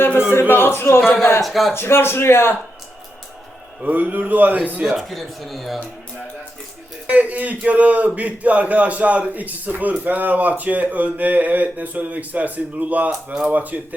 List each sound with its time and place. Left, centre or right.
0.3 s speech: left
1.5 s speech: centre
1.7 s a man's voice: left
3.8 s a man's voice: right
4.9 s speech: centre
7.1 s a man's voice: right